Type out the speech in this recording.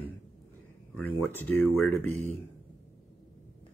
Learning what to do, where to be.